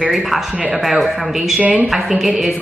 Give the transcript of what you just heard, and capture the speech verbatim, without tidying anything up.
Very passionate about foundation. I think it is